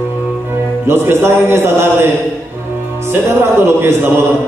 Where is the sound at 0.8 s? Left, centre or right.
Right.